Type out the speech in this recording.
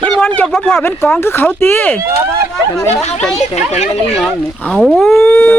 ยายมวนเจ้าบ่พอเป็นกองคือเขาตี กันแม่นนี่น้องนี่ เอา